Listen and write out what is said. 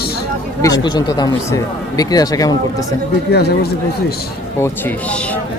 20 পর্যন্ত দাম হয়েছে। বিক্রির আশা কেমন করতেছেন? বিক্রি আশা করছি 25। 25।